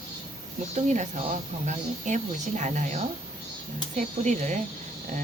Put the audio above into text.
목동이라서 건강해 보이진 않아요. 새 뿌리를.